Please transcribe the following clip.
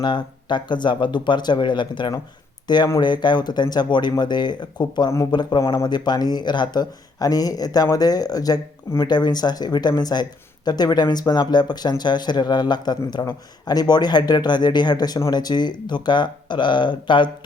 टाकत जावा दुपारच्या वेळेला मित्रांनो. त्यामुळे काय होतं, त्यांच्या बॉडीमध्ये खूप मुबलक प्रमाणामध्ये पाणी राहतं आणि त्यामध्ये ज्या विटॅमिन्स आहेत तर ते विटॅमिन्स पण आपल्या पक्ष्यांच्या शरीराला लागतात मित्रांनो. आणि बॉडी हायड्रेट राहते, डिहायड्रेशन होण्याची धोका टाळतो.